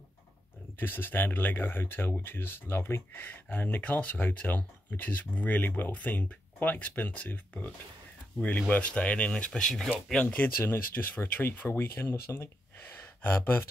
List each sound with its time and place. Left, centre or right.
0.7 s speech: left; by 10.1 s centre
10.1 s speech: left